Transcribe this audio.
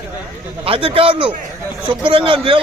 అధికారులు శుభ్రంగా నీళ్ళ.